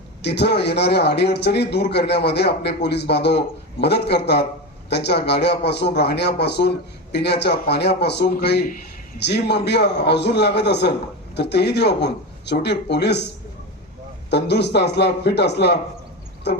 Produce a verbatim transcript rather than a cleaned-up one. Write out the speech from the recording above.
तिथं येणाऱ्या अडीअडचणी दूर करण्यामध्ये आपले पोलीस बांधव मदत करतात. त्यांच्या गाड्यापासून, राहण्यापासून, पिण्याच्या पाण्यापासून, काही जिम बी अजून लागत असेल तर तेही देऊ आपण. शेवटी पोलीस तंदुरुस्त असला, फिट असला तर.